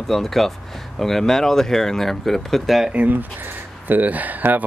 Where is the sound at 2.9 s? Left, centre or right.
Right.